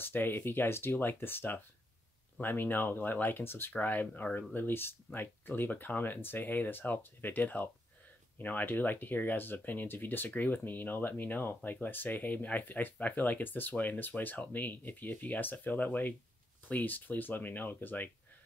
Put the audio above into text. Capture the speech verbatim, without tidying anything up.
Day. If you guys do like this stuff, let me know. Like, like and subscribe, or at least like leave a comment and say, hey, this helped, if it did help. You know, I do like to hear your guys' opinions. If you disagree with me, you know, let me know. Like, let's say, hey, I, I, I feel like it's this way and this way's helped me. If you, if you guys feel that way, please, please let me know. 'Cause like,